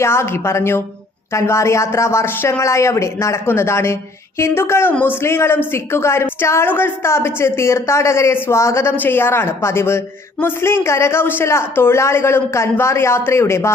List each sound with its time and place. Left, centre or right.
0.0 s speech: left